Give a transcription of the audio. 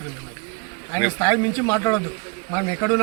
ఆయన స్థాయి మించి మాట్లాడొద్దు. మనం ఎక్కడున్నా.